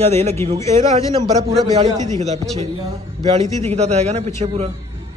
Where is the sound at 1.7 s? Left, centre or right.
Right.